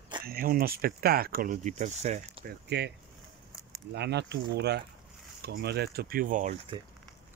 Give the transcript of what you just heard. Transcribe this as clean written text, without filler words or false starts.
È uno spettacolo di per sé, perché la natura, come ho detto più volte,